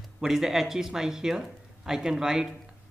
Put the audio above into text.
What is the h is my here? I can write.